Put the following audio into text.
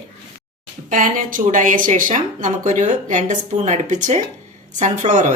PAN ചൂടായ ശേഷം നമുക്കൊരു 2 സ്പൂൺ അടുപ്പിച്ച് സൺഫ്ലവർ.